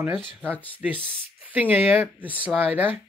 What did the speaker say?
On it, that's this thing here, the slider.